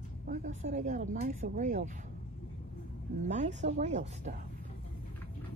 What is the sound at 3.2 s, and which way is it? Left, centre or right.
Speech, right.